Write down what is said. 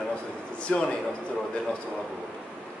Nostra istituzione, del nostro lavoro.